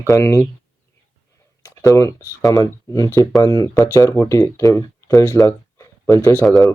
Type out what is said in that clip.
कामांचे 4 कोटी 43 लाख 45 हजार.